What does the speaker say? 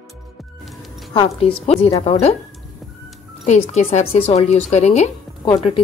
Half tea spoon जीरा powder, test के हिसाब से सॉल्ट यूज करेंगे, क्वार्टर।